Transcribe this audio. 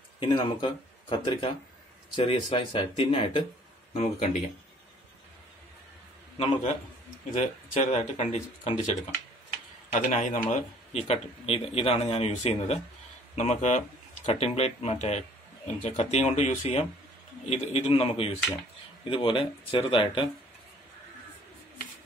ഇനി നമുക്ക് കത്രിക ചെറിയ സ്ലൈസായി തിന്നായിട്ട് നമുക്ക് കണ്ടിക്കാം. നമുക്ക് ഇത് ചെറുതായിട്ട് കണ്ടിച്ചെടുക്കാം. അതിനായി നമ്മൾ ഈ ഇതാണ് ഞാൻ യൂസ് ചെയ്യുന്നത്. നമുക്ക് കട്ടിംഗ് പ്ലേറ്റ് മറ്റേ കത്തിയും കൊണ്ട് യൂസ് ചെയ്യാം, ഇതും നമുക്ക് യൂസ് ചെയ്യാം. ഇതുപോലെ ചെറുതായിട്ട്.